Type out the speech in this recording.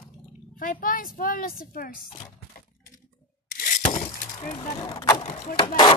5 points for Lucifer's. Third battle. Fourth battle.